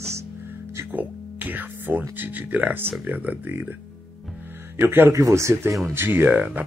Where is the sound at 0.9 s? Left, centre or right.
Right.